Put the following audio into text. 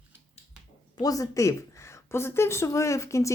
Позитив. Позитив, що ви в кінці.